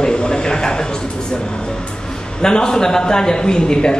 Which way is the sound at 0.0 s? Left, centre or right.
Centre.